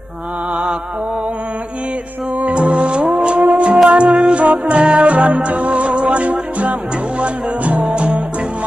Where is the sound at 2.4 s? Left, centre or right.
Right.